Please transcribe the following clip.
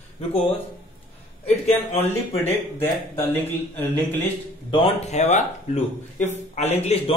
Because it can only predict that the linked list don't have a loop. If a linked list